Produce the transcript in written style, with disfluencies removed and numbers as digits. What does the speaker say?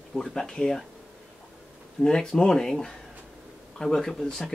Brought it back here. And the next morning, I woke up with a second.